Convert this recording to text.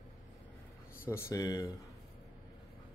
Ça, c'est.